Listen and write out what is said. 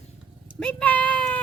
บ๊ายบาย